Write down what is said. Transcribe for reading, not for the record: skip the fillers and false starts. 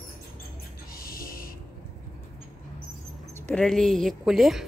Espera ele recolher.